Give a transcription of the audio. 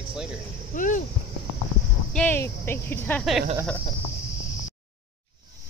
Later. Woo! Yay! Thank you, Tyler.